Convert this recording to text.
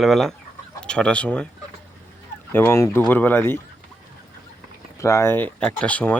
সকালবেলা 6টার সময় এবং দুপুরবেলা দিই প্রায় 1টার সময়।